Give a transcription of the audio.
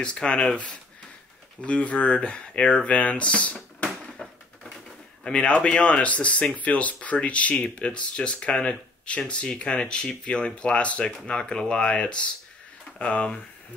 These kind of louvered air vents. I mean, I'll be honest, this thing feels pretty cheap. It's just kind of chintzy, kind of cheap feeling plastic. Not gonna lie, it's not